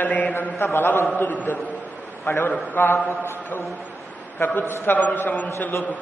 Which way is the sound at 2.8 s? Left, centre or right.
Left.